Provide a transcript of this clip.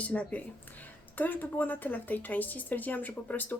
Lepiej. To już by było na tyle w tej części. Stwierdziłam, że po prostu